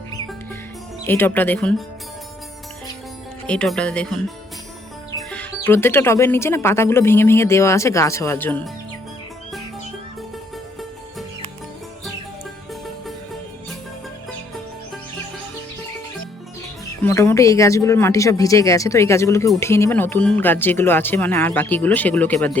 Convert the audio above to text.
এই টবটা দেখুন, এই টবটাতে দেখুন, প্রত্যেকটা টবের নিচে না পাতাগুলো ভেঙে ভেঙে দেওয়া আছে গাছ হওয়ার জন্য। মোটামুটি এই গাছগুলোর মাটি সব ভিজে গেছে, তো এই গাছগুলোকে উঠিয়ে নিবে, নতুন গাছ যেগুলো আছে মানে আর বাকিগুলো সেগুলোকে এবার দেব।